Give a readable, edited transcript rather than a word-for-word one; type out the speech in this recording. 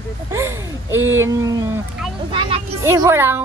Et voilà.